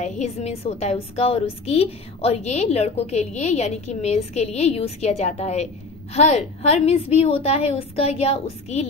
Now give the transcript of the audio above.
His means होता है उसका और उसकी, और ये लड़कों के लिए यानी कि मेल्स के लिए यूज किया जाता है। हर, हर मीन्स भी होता है उसका या उसकी।